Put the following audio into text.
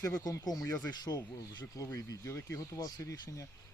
Після виконкому я зайшов в житловий відділ, який готував це рішення.